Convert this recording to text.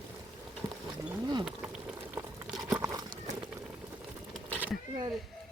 சரி.